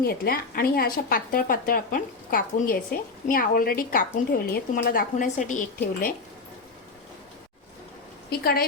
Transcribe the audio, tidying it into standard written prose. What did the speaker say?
घेतल्या आणि ह्या अशा पातळ पातळ आपण कापून घ्यायचे. मी ऑलरेडी कापून ठेवली आहे, तुम्हाला दाखवण्यासाठी एक ठेवले. मी कढई.